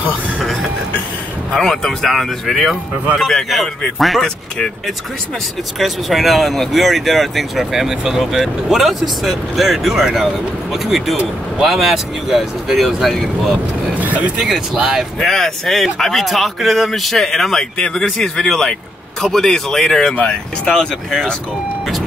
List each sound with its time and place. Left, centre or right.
0.4 s a sound: centre
1.5 s speech: centre
5.8 s speech: centre
13.9 s vehicle: right
14.4 s speech: centre
15.1 s speech: centre